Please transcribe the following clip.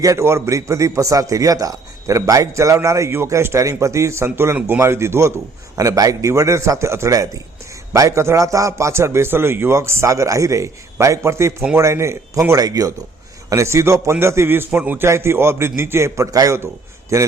Gate over bridge પરથી પસાર થઈ રહ્યા હતા, ત્યારે બાઇક ચલાવનારા યુવકે સ્ટેરિંગ પરથી સંતુલન ગુમાવી દીધું હતું અને બાઇક ડિવાઈડર સાથે અથડાઈ હતી. બાઇક અથડાતા પાછળ બેસેલો યુવક સાગર આહિરે બાઇક પરથી ફંગોળાઈ ગયો હતો અને સીધો 15થી 20 ફૂટ ઊંચાઈથી ઓવરબ્રિજ નીચે પટકાયો હતો, જેને